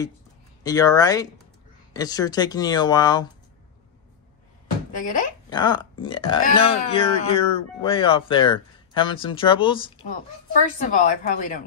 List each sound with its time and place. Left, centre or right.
0.7 s speech: centre
4.9 s a woman's voice: left